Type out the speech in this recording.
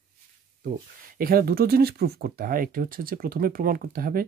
তো এখানে দুটো জিনিস প্রুফ করতে হয়। একটি হচ্ছে যে প্রথমে প্রমাণ করতে হবে।